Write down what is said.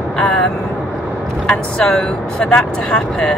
And so for that to happen,